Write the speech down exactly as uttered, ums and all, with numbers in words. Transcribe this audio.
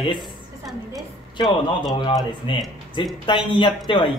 です。宇佐美です。今日の動画はですね、絶対にやってはい